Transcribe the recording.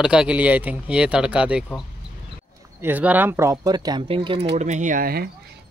तड़का के लिए I think. ये तड़का देखो। इस बार हम प्रॉपर कैंपिंग के मोड में ही आए हैं।